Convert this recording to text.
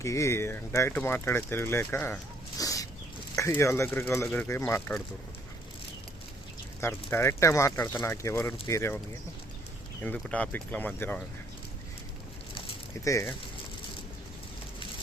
Direct మాట్లాడే తెలివి లేక వాళ్ళ దగ్గరికి వాళ్ళ దగ్గరికి పోయి మాట్లాడుతున్నారు. డైరెక్టే మాట్లాడతా, నాకు ఎవరు పేరేముంది, ఎందుకు టాపిక్ల మధ్యలో. అయితే.